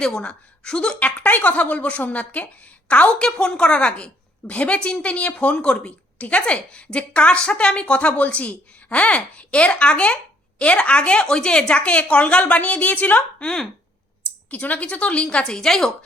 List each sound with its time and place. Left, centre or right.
0.0 s a woman's voice: centre
0.9 s a woman's voice: left
13.4 s a woman's voice: centre
14.5 s a woman's voice: left; by 15.9 s centre